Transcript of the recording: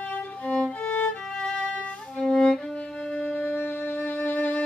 (no speech)